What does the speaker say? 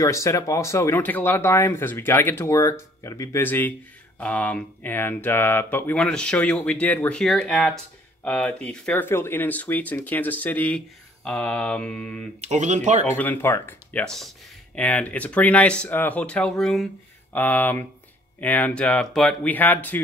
Our setup also. We don't take a lot of time because we got to get to work, got to be busy. But we wanted to show you what we did. We're here at the Fairfield Inn and Suites in Kansas City. Overland Park. Overland Park, yes. And it's a pretty nice hotel room. But we had to